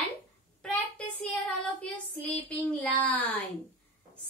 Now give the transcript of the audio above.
And practice here all of you sleeping line.